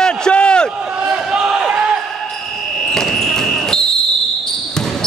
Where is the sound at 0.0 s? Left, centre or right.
Centre.